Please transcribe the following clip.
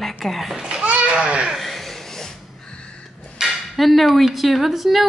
Lekker. En Noëtje, wat is nou?